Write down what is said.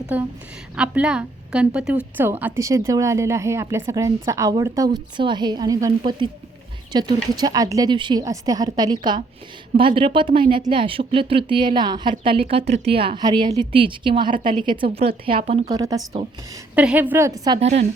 आपला गणपती उत्सव अतिशय जवळ आलेला आहे. आपल्या सगळ्यांचा आवडता उत्सव आहे आणि गणपती चतुर्थीच्या आदल्या दिवशी असते हरतालिका. भाद्रपद महिन्यातल्या शुक्ल तृतीयेला हरतालिका तृतीया, हरियाली तीज किंवा हरतालिकेचं व्रत हे आपण करत असतो. तर हे व्रत साधारण